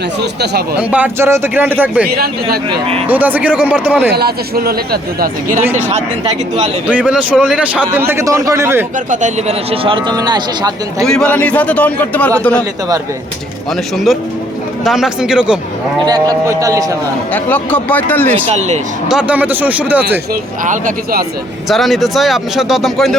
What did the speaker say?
সুস্থ সবল। এবং বাট জরায়ু তো গ্যারান্টি থাকবে। গ্যারান্টি থাকবে। দুধ আছে কিরকম বর্তমানে? বেলা আছে 16 লিটার দুধ আছে, গ্যারান্টি 7 দিন থাকি দোয়া নেবে। দুই বেলা 16 লিটার 7 দিন থেকে দহন করে নেবে। মুখের কথাই নেবে না, সে সরজমিনে এসে 7 দিন থাকি দুই বেলা নিজ হাতে দহন করতে পারবে তো না? নিতে পারবে। অনেক সুন্দর। দাম রাখছেন কিরকম? এটা 1,45,000। 1,45,000। 45। দরদামে তো সুযোগ সুবিধা আছে। হালকা কিছু আছে। যারা নিতে চায় আপনার সাথে দরদাম করে নিতে।